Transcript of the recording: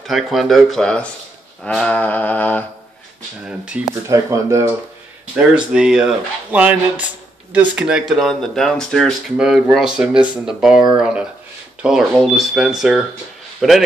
Taekwondo class. And T for Taekwondo. There's the line that's disconnected on the downstairs commode. We're also missing the bar on a toilet roll dispenser. But anyway.